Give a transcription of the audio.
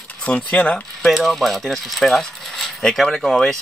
Funciona, pero bueno, tiene sus pegas. El cable, como veis,